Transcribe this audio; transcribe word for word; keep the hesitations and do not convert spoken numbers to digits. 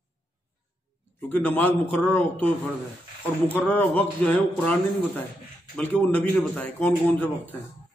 क्योंकि नमाज मुकर्ररा वक्तों में फ़र्ज़ है और मुकर्ररा वक्त जो है वो कुरान ने नहीं बताया, बल्कि वो नबी ने बताया कौन कौन से वक्त हैं।